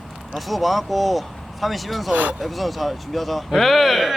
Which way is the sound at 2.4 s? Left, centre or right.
Centre.